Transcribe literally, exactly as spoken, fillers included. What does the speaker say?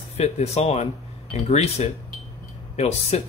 Fit this on and grease it, it'll sit.